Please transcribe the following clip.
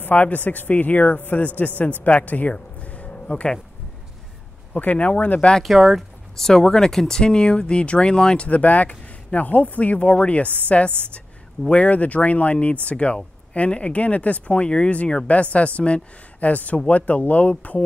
5 to 6 feet here for this distance back to here. Okay, now we're in the backyard. So we're going to continue the drain line to the back. Now, hopefully you've already assessed where the drain line needs to go. And again, at this point, you're using your best estimate as to what the low point.